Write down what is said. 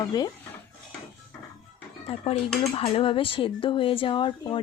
হবে। তারপর এইগুলো ভালোভাবে সেদ্ধ হয়ে যাওয়ার পরে।